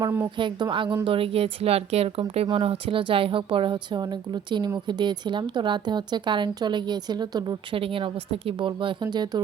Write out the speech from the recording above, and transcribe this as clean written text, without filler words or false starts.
আমার মুখে একদম আগুন ধরে গিয়েছিল আর কি, এরকমটাই মনে হচ্ছিল। যাই হোক, পরে হচ্ছে অনেকগুলো চিনি মুখে দিয়েছিলাম। তো রাতে হচ্ছে কারেন্ট চলে গিয়েছিল, তো লোডশেডিংয়ের অবস্থা কি বলবো। এখন যেহেতু।